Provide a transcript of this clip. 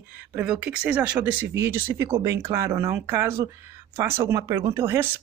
Para ver o que que vocês achou desse vídeo, se ficou bem claro ou não. Caso faça alguma pergunta, eu respondo.